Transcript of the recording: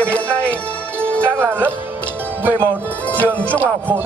Hiện nay đang là lớp 11 trường Trung học phổ.